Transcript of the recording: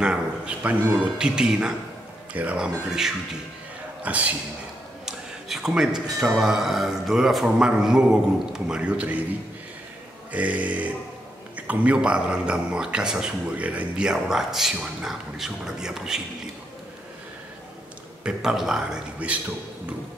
Gennaro Spagnuolo Titina, che eravamo cresciuti assieme. Siccome doveva formare un nuovo gruppo Mario Trevi, e con mio padre andammo a casa sua, che era in via Orazio a Napoli, sopra via Posillipo, per parlare di questo gruppo.